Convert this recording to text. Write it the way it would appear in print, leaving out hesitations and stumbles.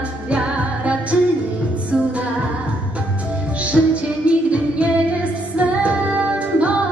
Wiara czyni cuda. Życie nigdy nie jest snem.